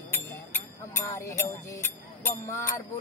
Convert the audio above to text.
अम्मारी हौजी वो मार।